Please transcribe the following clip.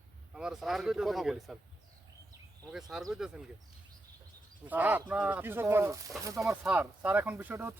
আমার স্যার কইতেছেন কথা বলি স্যার। আমাকে স্যার কইতেছেন কে? স্যার, কৃষক মানুষ। আপনি তো আমার স্যার। স্যার, এখন বিষয়টা হচ্ছে।